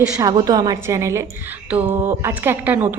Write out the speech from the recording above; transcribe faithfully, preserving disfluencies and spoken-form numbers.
স্বাগত আমার চ্যানেলে। তো আজকে একটা নতুন।